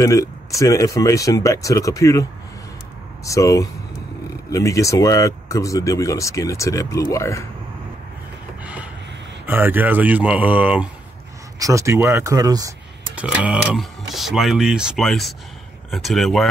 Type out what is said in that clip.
Send the information back to the computer. So let me get some wire clippers and then we're gonna skin it to that blue wire. All right, guys, I use my trusty wire cutters to slightly splice into that wire.